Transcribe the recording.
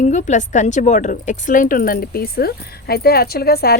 Plus Kanchi border excellent ఉందండి piece అయితే. యాక్చువల్గా శారీ.